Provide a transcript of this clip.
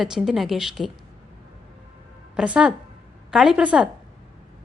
వచ్చింది నగేష్కి. ప్రసాద్, కాళీప్రసాద్.